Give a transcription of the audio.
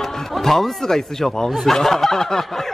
Bounce가 있으셔, bounce가.